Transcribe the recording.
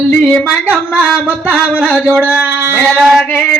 తల్లి మంగమ్మ ముత్తాముల జోడ.